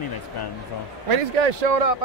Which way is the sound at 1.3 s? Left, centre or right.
Right.